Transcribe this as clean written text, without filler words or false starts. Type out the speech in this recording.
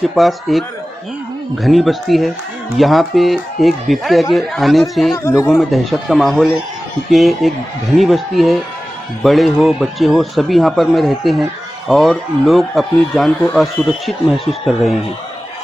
के पास एक घनी बस्ती है। यहाँ पे एक बिबट्या के आने से लोगों में दहशत का माहौल है, क्योंकि एक घनी बस्ती है, बड़े हो बच्चे हो सभी यहाँ पर में रहते हैं और लोग अपनी जान को असुरक्षित महसूस कर रहे हैं।